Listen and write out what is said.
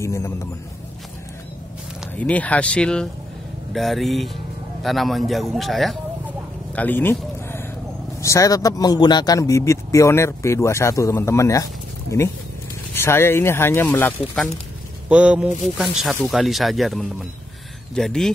Ini teman-teman. Nah, ini hasil dari tanaman jagung saya kali ini. Saya tetap menggunakan bibit Pioneer P21 teman-teman ya. Ini saya ini hanya melakukan pemupukan satu kali saja teman-teman. Jadi